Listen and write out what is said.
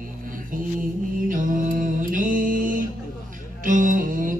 Kuv nyob nyob rau.